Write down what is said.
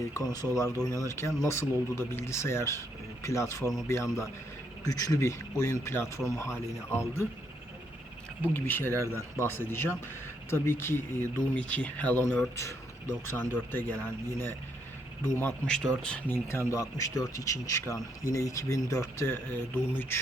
Konsollarda oynanırken nasıl oldu da bilgisayar platformu bir anda güçlü bir oyun platformu halini aldı? Bu gibi şeylerden bahsedeceğim. Tabii ki Doom 2 Hell on Earth 94'te gelen, yine Doom 64 Nintendo 64 için çıkan, yine 2004'te Doom 3.